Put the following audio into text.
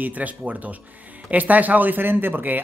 Tres puertos. Esta es algo diferente porque